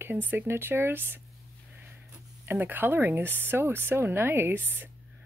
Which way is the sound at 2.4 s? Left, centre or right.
Right.